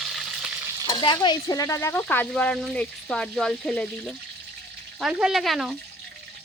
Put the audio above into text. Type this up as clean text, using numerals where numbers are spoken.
আর দেখো এই ছেলেটা দেখো কাজ বাড়ানোর এক্সপার্ট, জল ফেলে দিল। জল ফেললে কেন?